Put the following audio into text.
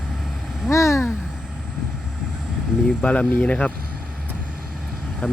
มีบารมีนะครับ